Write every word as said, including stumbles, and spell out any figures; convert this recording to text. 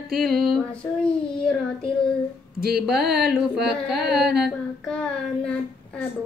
Wa suyiratil jibalu fakanat fakanat.